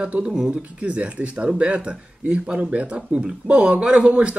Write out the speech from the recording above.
A todo mundo que quiser testar o beta, ir para o beta público. Bom, agora eu vou mostrar